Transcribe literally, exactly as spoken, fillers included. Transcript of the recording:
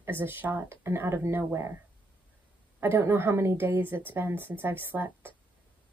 As a shot and out of nowhere. I don't know how many days it's been since I've slept.